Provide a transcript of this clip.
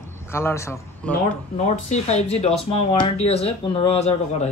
Colour চাওক। Nord C 5G, 10 মাহ warranty আছে, 15,000 টকাত।